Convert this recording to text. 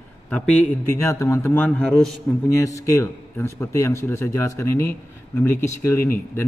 Tapi intinya teman-teman harus mempunyai skill yang seperti yang sudah saya jelaskan ini, memiliki skill ini. Dan